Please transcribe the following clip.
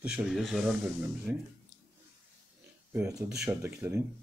Dışarıya zarar vermemizi veyahut da dışarıdakilerin.